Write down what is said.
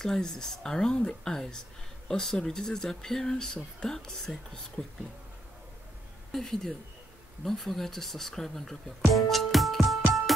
Slices around the eyes also reduces the appearance of dark circles quickly. My video, don't forget to subscribe and drop your comments. Thank you.